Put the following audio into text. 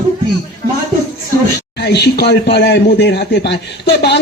মা তো স্রষ্টায় শিকল পড়ায় মোদের হাতে পায়। তো।